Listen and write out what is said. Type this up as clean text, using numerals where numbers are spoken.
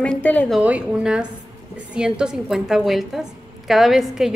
Le doy unas 150 vueltas. Cada vez que